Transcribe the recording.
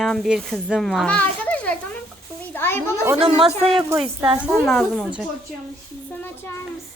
Bir kızım var. Ama arkadaşlar tamam kapalıydı. Ay baba Onu masaya koy istersen, lazım olacak. Sen açar mısın?